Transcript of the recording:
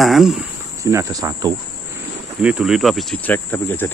Dan sini ada satu. Ini dulu itu habis dicek tapi nggak jadi.